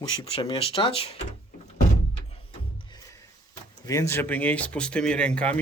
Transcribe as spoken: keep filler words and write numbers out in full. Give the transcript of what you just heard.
Musi przemieszczać. Więc żeby nie iść z pustymi rękami,